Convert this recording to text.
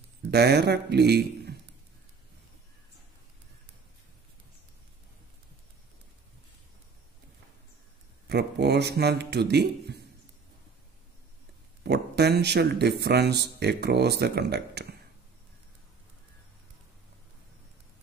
Directly proportional to the potential difference across the conductor.